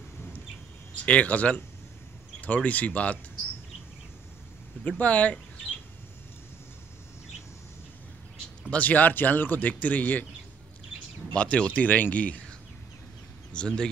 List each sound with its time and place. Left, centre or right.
1.0 s speech: left
4.8 s speech: left
8.6 s speech: left
11.3 s speech: centre